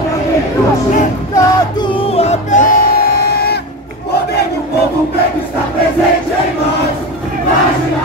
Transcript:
Tatuapé, poder do povo preto está presente em nós.